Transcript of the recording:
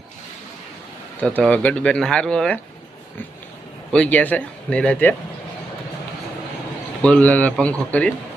તો ગડબેન સારું હવે હોઈ ગયા છે નિરાતે, ફૂલ પંખો કરી.